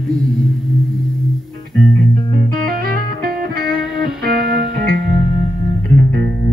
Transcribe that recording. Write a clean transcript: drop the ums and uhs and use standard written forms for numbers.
Be.